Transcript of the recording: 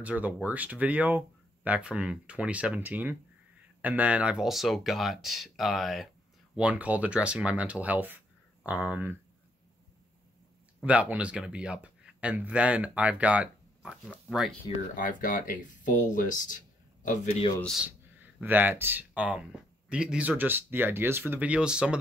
Are the worst video back from 2017. And then I've also got one called Addressing My Mental Health. That one is going to be up. And then I've got, right here, I've got a full list of videos that, these are just the ideas for the videos. Some of